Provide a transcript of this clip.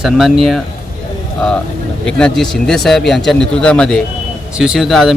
सन्माननीय एकनाथजी शिंदेसाहेब यांच्या नेतृत्वामध्ये शिवसेनेतून आज.